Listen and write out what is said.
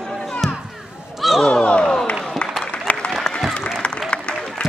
Oh.